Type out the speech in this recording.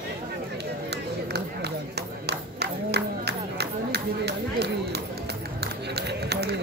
रूपमा जान्छ। गाउँमा पनि फेरि अलिकति। पछाडि।